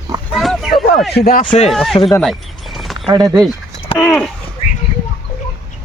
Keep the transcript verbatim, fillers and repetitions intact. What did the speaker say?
সিধা আছে, অসুবিধা নাই, এটা দেই।